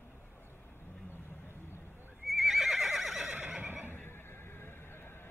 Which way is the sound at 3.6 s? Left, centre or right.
Right.